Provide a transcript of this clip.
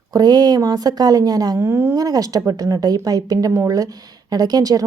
കുറേ മാസക്കാലം ഞാൻ അങ്ങനെ കഷ്ടപ്പെട്ടിട്ടുണ്ട് കേട്ടോ ഈ പൈപ്പിന്റെ മുകളിൽ. ഇടയ്ക്ക് ഞാൻ ചേട്ടൻ.